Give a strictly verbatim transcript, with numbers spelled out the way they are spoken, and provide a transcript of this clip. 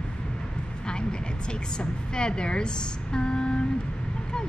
I'm gonna take some feathers. Um, I think I'll